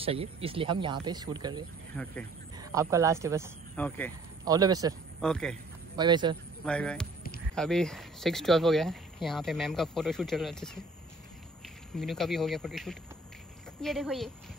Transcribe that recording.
चाहिए, इसलिए हम यहाँ पे शूट कर रहे हैं। ओके। आपका लास्ट है बस। Okay. All the best sir. Okay. Bye bye sir. Bye bye. अभी 6:12 हो गया है। यहाँ पे मैम का फ़ोटो शूट चल रहा है अच्छे से। मीनू का भी हो गया फ़ोटो शूट। ये देखो ये।